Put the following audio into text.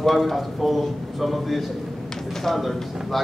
Why we have to follow some of these standards.